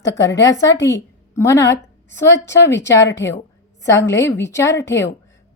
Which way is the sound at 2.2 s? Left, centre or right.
Left.